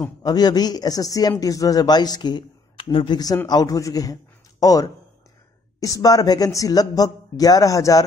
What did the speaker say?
अभी अभी SSC MTS 2022 के नोटिफिकेशन आउट हो चुके हैं और इस बार वैकेंसी लगभग 11,000।